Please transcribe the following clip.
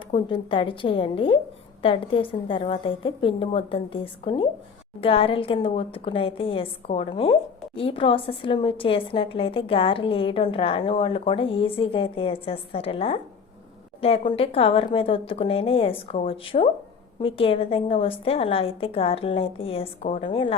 కొంచెం తడి చేయండి. తడి చేసిన తర్వాత అయితే పిండి మొత్తం తీసుకుని గారెల కింద ఒత్తుకుని అయితే వేసుకోవడమే. ఈ ప్రాసెస్లో మీరు చేసినట్లయితే గారెలు వేయడం రాని వాళ్ళు కూడా ఈజీగా అయితే వేసేస్తారు ఇలా. లేకుంటే కవర్ మీద ఒత్తుకునైనా వేసుకోవచ్చు. మీకు ఏ విధంగా వస్తే అలా అయితే గారెలను అయితే వేసుకోవడమే.